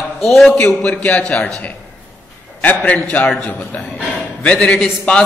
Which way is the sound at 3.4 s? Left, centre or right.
Centre.